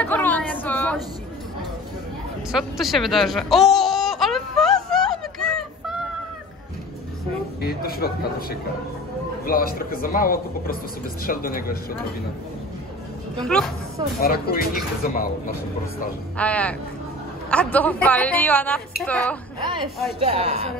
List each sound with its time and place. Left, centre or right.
0.0 s a sound: centre
2.5 s a sound: centre
7.6 s a man's voice: left
13.4 s a woman's voice: centre
14.2 s a man's voice: left
16.3 s a woman's voice: centre
19.6 s a woman's voice: centre